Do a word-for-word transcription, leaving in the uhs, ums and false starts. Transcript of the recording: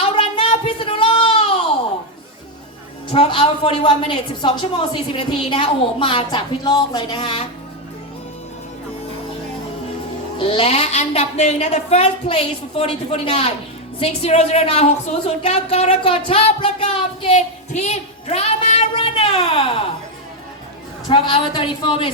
Runner พิษณุโลก twelve hour forty-one minutes สิบสอง ชั่วโมง สี่สิบ นาทีนะคะ โอ้โห มาจากพิษโลกเลยนะคะ และอันดับหนึ่งนะ the first place for forty to forty-nine six zero zero nine หกศูนย์ศูนย์เก้ากรกฎชอบประกอบกิจทีม Drama Runner twelve hour thirty-four minutes.